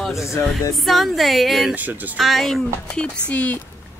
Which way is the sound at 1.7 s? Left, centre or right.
Right.